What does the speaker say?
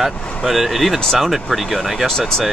But it even sounded pretty good. And I guess that's